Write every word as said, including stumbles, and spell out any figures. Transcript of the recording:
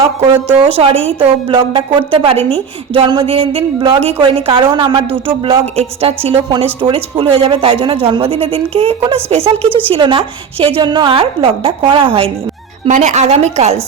করো। তো সরি, তো ব্লগটা করতে পারিনি। জন্মদিনের দিন ব্লগই করিনি, কারণ আমার দুটো ব্লগ এক্সট্রা ছিল, ফোনে স্টোরেজ ফুল হয়ে যাবে, তাই জন্য জন্মদিনের দিনকে কোনো স্পেশাল কিছু ছিল না, সেই জন্য আর ব্লগটা করা হয়নি। মানে আগামীকাল।